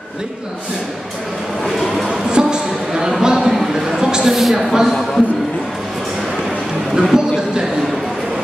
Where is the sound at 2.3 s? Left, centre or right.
Centre.